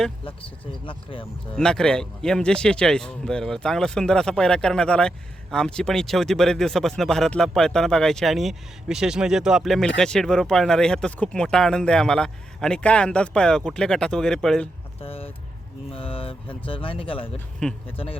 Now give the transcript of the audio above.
लक्षाचं नखरे आमचं. नखरे आहे, MJ 46. बरं बरं, चांगला सुंदर असा पैरा करण्यात आला आहे. आमची पण इच्छा होती बरेच दिवसापासून भारतला पळताना बघायची आणि विशेष म्हणजे तो आपल्या मिल्खा शेटबरोबर पळणार आहे, ह्यातच खूप मोठा आनंद आहे आम्हाला. आणि काय अंदाज, कुठल्या गटात वगैरे पळेल? आता ह्यांचं नाही निघाला गट, ह्याचा नाही.